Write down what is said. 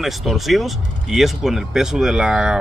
Torcidos, y eso con el peso de la